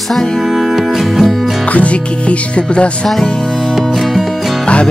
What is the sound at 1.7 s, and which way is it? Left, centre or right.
Music, left.